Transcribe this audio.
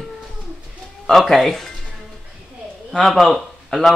Okay. How about allow